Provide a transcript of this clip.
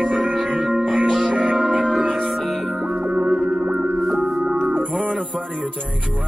Who in the fuck do you think you are?